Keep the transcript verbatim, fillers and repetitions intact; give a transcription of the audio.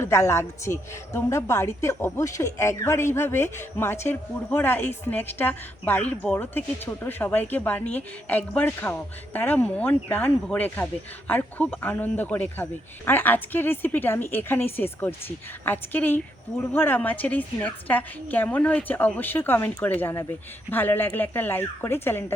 লাগছে। তোমরা বাড়িতে অবশ্যই একবার এইভাবে মাছের পুরভরা এই স্ন্যাক্সটা বাড়ির বড় থেকে ছোট সবাইকে বানিয়ে একবার খাওয়াও, তারা মন প্রাণ ভরে খাবে আর খুব আনন্দ করে খাবে। আর আজকের রেসিপিটা আমি এখানেই শেষ করছি। আজকের এই পুরভরা মাছের এই স্ন্যাক্সটা কেমন হয়েছে অবশ্যই কমেন্ট করে জানাবে। ভালো লাগলে একটা লাইক করে চ্যানেলটা।